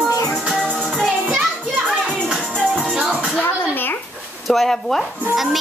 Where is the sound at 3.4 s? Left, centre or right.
Left.